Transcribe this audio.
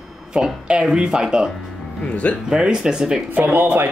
From every fighter. Is it? Very specific. From all fighters.